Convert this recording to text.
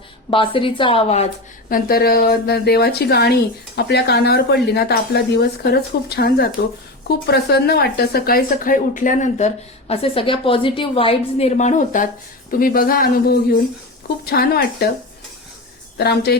बासरीचा आवाज, नंतर देवाची गाणी आपल्या कानावर पडली ना, तर आपला दिवस खरंच खूप छान जातो. खूप प्रसन्न वाटतं. सकाळी सकाळी उठल्यानंतर असे सगळ्या पॉझिटिव्ह वाईब्स निर्माण होतात. तुम्ही बघा अनुभव घेऊन, खूप छान वाटतं. तर आमच्या.